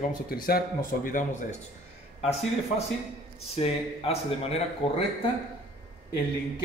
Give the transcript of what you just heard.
Vamos a utilizar, nos olvidamos de esto. Así de fácil se hace de manera correcta el.